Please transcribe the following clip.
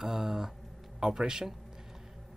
operation.